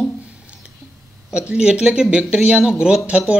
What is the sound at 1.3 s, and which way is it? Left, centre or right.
Speech, centre.